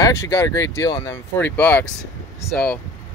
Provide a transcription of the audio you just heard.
I actually got a great deal on them, 40 bucks. So.